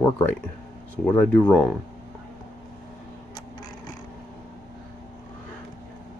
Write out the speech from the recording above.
Work right. So what did I do wrong?